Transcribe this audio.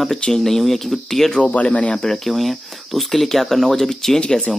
पे चेंज नहीं हुई है क्योंकि टीयर ड्रॉप वाले मैंने यहाँ पे रखे हुए हैं। तो उसके लिए क्या करना होगा, जब चेंज कैसे होंगे।